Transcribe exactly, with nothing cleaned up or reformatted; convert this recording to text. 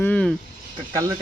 ಕಲ್ಲು.